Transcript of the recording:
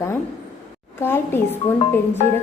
1/4 teaspoon പെരുംജീരകം.